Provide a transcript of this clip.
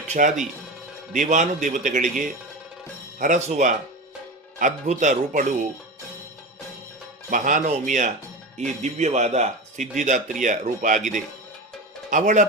ಯಕ್ಷಾದಿ ದೇವಾನುದೇವತೆಗಳಿಗೆ ಹರಸುವ ಅದ್ಭುತ ರೂಪಳು ಮಹಾನವಮಿಯ ಈ ದಿವ್ಯವಾದ ಸಿದ್ಧಿದಾತ್ರಿಯ ರೂಪ ಆಗಿದೆ. ಅವಳ.